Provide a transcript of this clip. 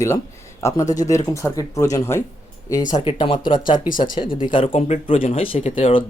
দিলাম। আপনাদের যদি এরকম সার্কিট প্রয়োজন হয়, এই সার্কিটটা মাত্র আর 4 পিস আছে, যদি কারো কমপ্লিট প্রয়োজন হয় সেক্ষেত্রে অর্ডার।